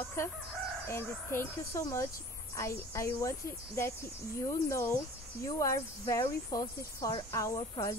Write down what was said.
And thank you so much. I want that you know you are very important for our project.